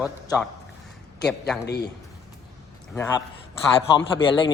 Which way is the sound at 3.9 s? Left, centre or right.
Centre.